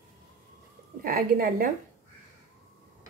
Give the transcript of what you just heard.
റാഗി നല്ല.